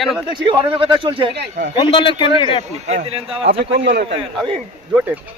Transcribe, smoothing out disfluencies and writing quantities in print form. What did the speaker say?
দেখছি অরাজকতা চলছে। কোন দলের ক্যান্ডিডেট আপনি? আপনি কোন দলের ক্যান্ডিডেট? আমি জোটের।